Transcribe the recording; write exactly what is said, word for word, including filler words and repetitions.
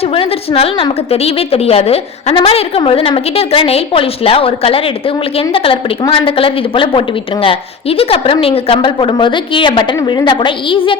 விழுந்துருச்சுனாலும் நமக்கு தெரியவே தெரியாது. அந்த மாதிரி இருக்கும்பொழுது நம்ம கிட்ட இருக்கிற நெயில் பாலிஷ்ல ஒரு கலர் எடுத்து உங்களுக்கு எந்த கலர் பிடிக்குமோ அந்த கலர் இது போல போட்டு விட்டுருங்க. இதுக்கப்புறம் நீங்க கம்பல் போடும்போது கீழே பட்டன் விழுந்தா கூட ஈஸியாக.